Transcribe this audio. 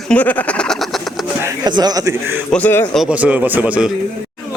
Asal mati. Pose, oh pose, pose, pose.